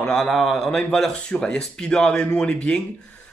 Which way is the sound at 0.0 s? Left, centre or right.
Centre.